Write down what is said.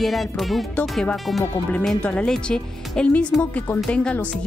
El producto que va como complemento a la leche, el mismo que contenga los siguientes.